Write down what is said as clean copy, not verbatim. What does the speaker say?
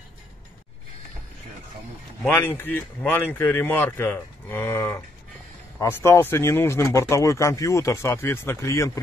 Маленькая ремарка. Остался ненужным бортовой компьютер, соответственно, клиент.